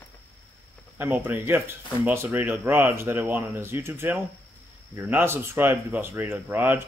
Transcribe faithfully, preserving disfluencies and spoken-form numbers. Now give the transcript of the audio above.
I'm opening a gift from Busted Radial Garage that I won on his YouTube channel. If you're not subscribed to Busted Radial Garage,